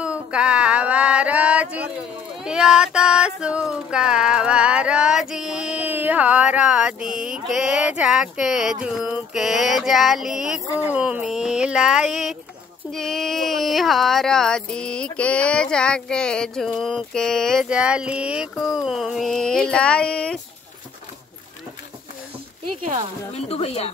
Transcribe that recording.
सुकावार जी यत सुकावार जी हरदी के झाके झुके जाली कुमिलाई जी हरदी के झाके झुके जाली कुमिलाई। ठीक है मिंटू भैया।